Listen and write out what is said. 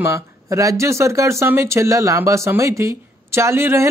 રાજ્ય સરકાર સામે છેલ્લા લાંબા સમયથી ચાલી રહેલા.